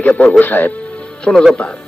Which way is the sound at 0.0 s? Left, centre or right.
Left.